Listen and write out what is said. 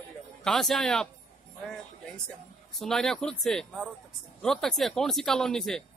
कहाँ से आए आप? मैं तो यहीं से हूँ। सुनारिया खुर्द से? रोहतक से। कौन सी कॉलोनी से?